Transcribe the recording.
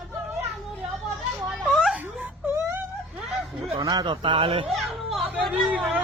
โอ้โหต่อหน้าต่อตาเลย